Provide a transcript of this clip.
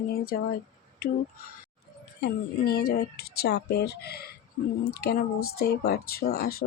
নিয়ে যাওয়া একটু চাপের, কেন বুঝতেই পারছো। আসলে।